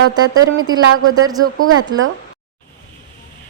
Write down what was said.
होता, तर मी तिला अगोदर झोपू घातलं.